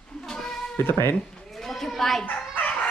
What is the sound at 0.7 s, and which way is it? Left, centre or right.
Speech, left.